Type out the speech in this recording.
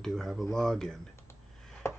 Do have a login.